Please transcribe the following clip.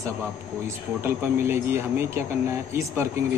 सब आपको इस पोर्टल पर मिलेगी। हमें क्या करना है, इस वर्किंग।